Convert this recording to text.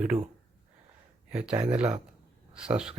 भिडू. ह्या चॅनलाक सबस्क्राईब.